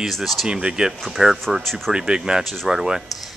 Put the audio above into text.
This team to get prepared for two pretty big matches right away.